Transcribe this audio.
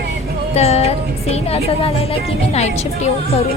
तर सीन असा झालेला की मी नाईट शिफ्ट येऊ करून.